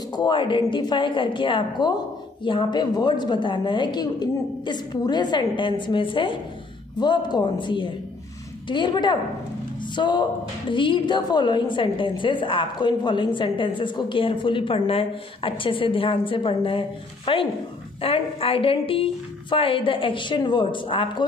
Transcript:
उसको आइडेंटिफाई करके आपको यहाँ पे वर्ड्स बताना है कि इस पूरे सेंटेंस में से वर्ब कौन सी है। क्लियर बेटा? So read the following sentences. आपको in following sentences को केयरफुली पढ़ना है, अच्छे से ध्यान से पढ़ना है। Fine. And identify the action words. आपको